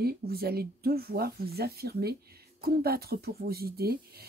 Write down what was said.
Vous allez devoir vous affirmer, combattre pour vos idées.